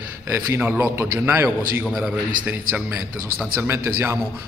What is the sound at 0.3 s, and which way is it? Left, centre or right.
A man's voice, right.